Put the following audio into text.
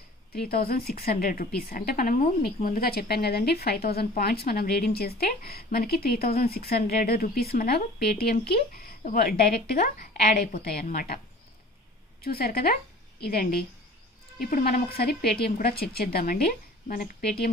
3600 rupees. అంటే మనము మీకు ముందుగా చెప్పాను కదండి, 5000 పాయింట్స్ మనం రీడింగ్ చేస్తే మనకి 3600 రూపీస్ మన పేటిఎంకి డైరెక్ట్గా యాడ్ అయిపోతాయి అన్నమాట. చూసారు కదా, ఇదండి. ఇప్పుడు మనం ఒకసారి పేటిఎం కూడా చెక్ చేద్దామండి. మనకి పేటిఎం.